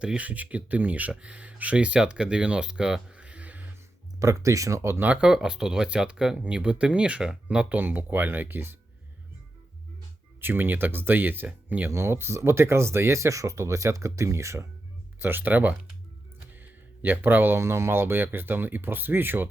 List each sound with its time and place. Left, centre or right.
0.0 s speech: centre
4.2 s speech: right
5.0 s speech: centre
10.4 s speech: right
11.9 s speech: right
15.2 s speech: right